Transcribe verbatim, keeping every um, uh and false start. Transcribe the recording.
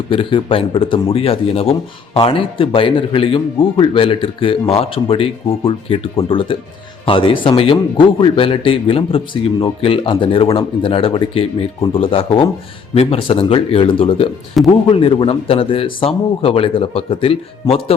பிறகு பயன்படுத்த முடியாது எனவும் அனைத்து பயனர்களையும் கூகுள் வேலட்டிற்கு மாற்றும்படி கூகுள் கேட்டுக்கொண்டுள்ளது. அதே சமயம் கூகுள் வேலட்டை விளம்பரம் செய்யும் நோக்கில் அந்த நிறுவனம் இந்த நடவடிக்கை மேற்கொண்டுள்ளதாகவும் விமர்சனங்கள் எழுந்துள்ளது. கூகுள் நிறுவனம் தனது சமூக வலைதள பக்கத்தில் மொத்தம்.